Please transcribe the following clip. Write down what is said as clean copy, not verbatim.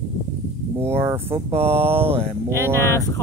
More football and more.